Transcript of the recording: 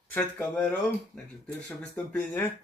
Przed kamerą, także pierwsze wystąpienie.